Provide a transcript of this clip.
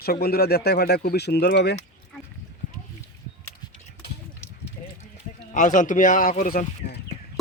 দর্শক বন্ধুরা, দেখতে পাটা খুবই সুন্দরভাবে। আওসান তুমি আ করো।